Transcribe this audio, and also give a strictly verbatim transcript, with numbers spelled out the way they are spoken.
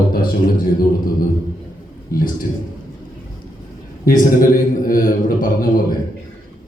ഒത്താശകളും ചെയ്തു കൊടുത്തത് ലിസ്റ്റിൻ. ഈ സിനിമയിൽ ഏഹ്, ഇവിടെ പറഞ്ഞ പോലെ.